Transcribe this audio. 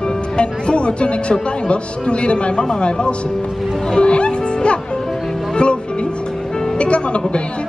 En vroeger, toen ik zo klein was, toen leerde mijn mama mij walsen. Echt? Ja, geloof je niet? Ik kan dat nog een beetje.